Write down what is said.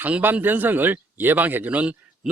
황반변성을 예방해주는.